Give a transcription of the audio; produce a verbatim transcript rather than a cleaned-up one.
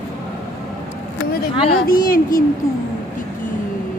তুমি ভালো দিয়েন কিন্তু টিকিট।